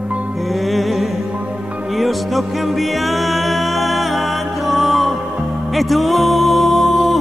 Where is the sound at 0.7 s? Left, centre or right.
Centre.